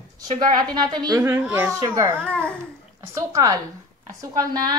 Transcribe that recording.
Sugar, Ate Natalie? Mm-hmm, yeah. Sugar. Asukal. Asukal na.